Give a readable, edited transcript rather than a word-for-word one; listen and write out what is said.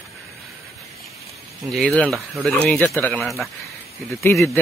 ചെയ്ത് കണ്ട ഇവിടെ ഒരു മീൻ ചത്തിടക്കണ കണ്ട. ഇത് തിരുത.